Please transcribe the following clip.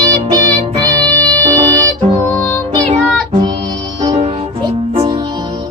빛이 동그랗게.